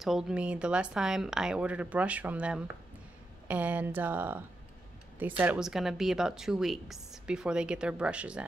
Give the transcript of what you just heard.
Told me the last time I ordered a brush from them, and they said it was going to be about 2 weeks before they get their brushes in.